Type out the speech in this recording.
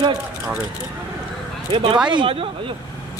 आ गए। ए भाई।